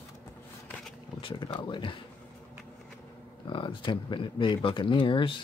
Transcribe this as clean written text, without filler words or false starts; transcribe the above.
We'll check it out later. The Tampa Bay Buccaneers.